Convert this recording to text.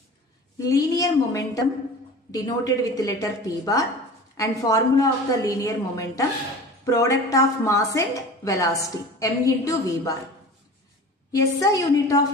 Linear momentum denoted with letter P bar and formula of the linear momentum, product of mass and velocity, m into v bar. SI unit of